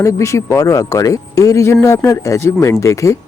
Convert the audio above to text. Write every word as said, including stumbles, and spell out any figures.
অনেক বেশি পরোয়া করে, এরই জন্য আপনার অ্যাচিভমেন্ট দেখে।